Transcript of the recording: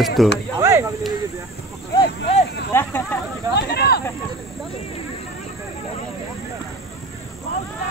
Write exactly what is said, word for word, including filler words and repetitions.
दोस्तों।